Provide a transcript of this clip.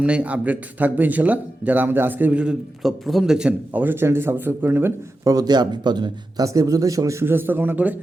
Update থাকবে ইনশাল্লাহ। যারা আমাদের আজকের ভিডিওটি প্রথম দেখছেন, অবশ্যই চ্যানেলটি সাবস্ক্রাইব করে নেবেন পরবর্তী আপডেট পাওয়ার জন্য। তো আজকে এই পর্যন্ত, সকলের সুস্বাস্থ্য কামনা করে।